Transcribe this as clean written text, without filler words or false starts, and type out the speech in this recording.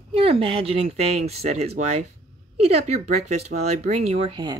You're imagining things, said his wife. Eat up your breakfast while I bring your hen.